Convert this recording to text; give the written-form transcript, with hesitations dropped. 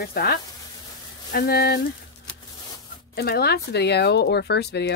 There's that. And then in my last video or first video,